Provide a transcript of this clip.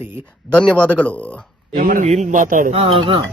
ಧನ್ಯವಾದಗಳು. ಇಲ್ಲಿ ಮಾತಾಡು.